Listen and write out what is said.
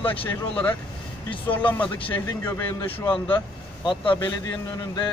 Zonguldak şehri olarak hiç zorlanmadık. Şehrin göbeğinde şu anda, hatta belediyenin önünde.